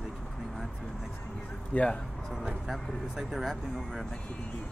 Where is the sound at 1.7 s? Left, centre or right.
Left.